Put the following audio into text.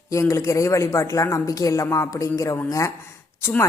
எங்களுக்கு இறை வழிபாட்டெலாம் நம்பிக்கை இல்லைம்மா அப்படிங்கிறவங்க சும்மா.